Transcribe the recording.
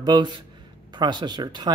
Both processor types.